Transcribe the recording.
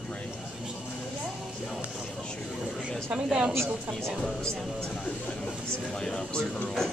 Coming down, people, coming down. Tonight, some layups, curls.